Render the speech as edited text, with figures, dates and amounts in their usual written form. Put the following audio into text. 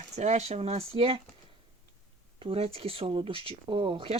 Це ще в нас є турецькі солодощі. Ох, я